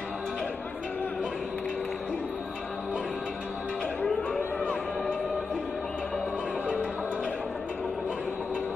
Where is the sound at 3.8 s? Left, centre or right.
Left.